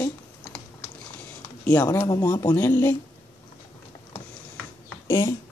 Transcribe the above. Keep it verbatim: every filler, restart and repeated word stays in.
Y ahora vamos a ponerle eh,